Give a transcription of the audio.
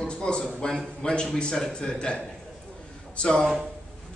Explosive, when should we set it to detonate? So.